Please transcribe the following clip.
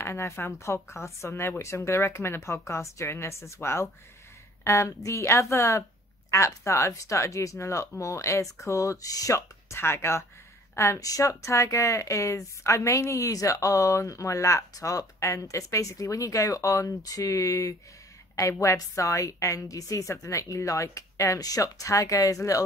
And I found podcasts on there, which I'm going to recommend a podcast during this as well. The other app that I've started using a lot more is called Shoptagr. Shoptagr is, I mainly use it on my laptop, and it's basically when you go on to a website and you see something that you like, Shoptagr is a little